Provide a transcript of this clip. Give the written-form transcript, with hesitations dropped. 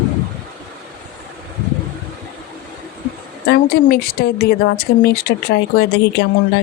তাই আমি মিক্সটাই দিয়ে দেবো। আজকে মিক্সটা ট্রাই করে দেখি কেমন লাগে।